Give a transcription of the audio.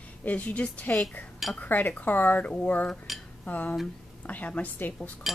Is you just take a credit card, or I have my Staples card.